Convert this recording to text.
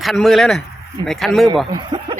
คันมือแล้วนะ ไม่คันมือบ่